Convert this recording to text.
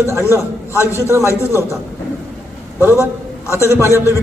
आणणं हा विषय त्यांना माहितीच नव्हता, बरोबर. आता ते पाणी आपलं.